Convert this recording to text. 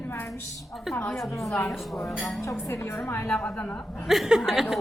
Vermiş. Fahri Çok güzelmiş bu arada. Çok seviyorum. I love Adana.